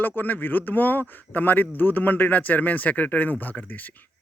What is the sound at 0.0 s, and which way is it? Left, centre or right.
A man's voice, left.